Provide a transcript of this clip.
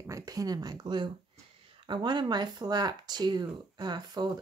My pin and my glue. I wanted my flap to fold